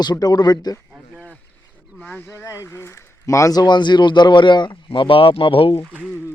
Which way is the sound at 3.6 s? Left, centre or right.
Left.